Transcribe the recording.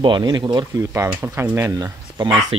บ่อนี้เนี่ยคุณโอ๊ตคือปลามันค่อนข้างแน่นนะประมาณ